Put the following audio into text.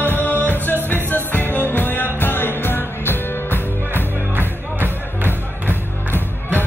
Noćas mi sa silom moja I love you.